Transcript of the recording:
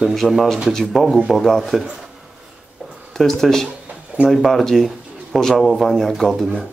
Tym, że masz być w Bogu bogaty, to jesteś najbardziej pożałowania godny.